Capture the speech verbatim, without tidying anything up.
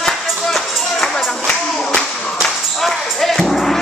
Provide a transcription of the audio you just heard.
Oh my God.